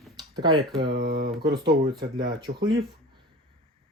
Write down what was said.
Така, як використовується для чохлів.